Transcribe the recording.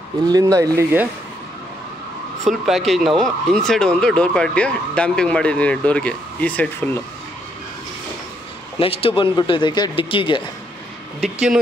ಇಲ್ಲಿಂದ ಇಲ್ಲಿಗೆ full package ನಾವು ಇನ್ಸೈಡ್ ಒಂದು ಡೋರ್ ಪಾರ್ಟಿಗೆ ಡ್ಯಾಂಪಿಂಗ್ ಮಾಡಿದ್ದೀನಿ ಡೋರ್ಗೆ ಈ side full. Next ಬಂದುಬಿಟ್ಟು ಇದಕ್ಕೆ ಡಿಕ್ಕಿಗೆ, ಡಿಕ್ಕಿನೂ.